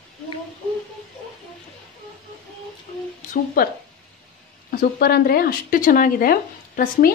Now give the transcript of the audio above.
Super super ಅಂದರೆ ಅಷ್ಟು ಚೆನ್ನಾಗಿದೆ. Trust me.